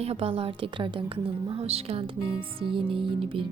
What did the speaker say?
Merhabalar, tekrardan kanalıma hoş geldiniz. Yeni bir